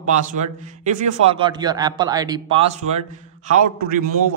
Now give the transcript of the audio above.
Password. If you forgot your Apple ID password, how to remove,